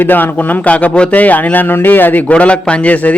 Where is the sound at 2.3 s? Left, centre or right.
Centre.